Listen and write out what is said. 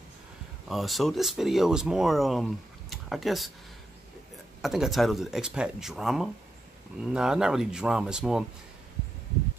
So this video is more, I guess, I think I titled it Expat Drama. Nah, not really drama. It's more,